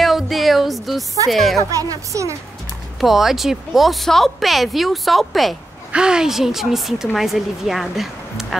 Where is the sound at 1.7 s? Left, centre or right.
Right.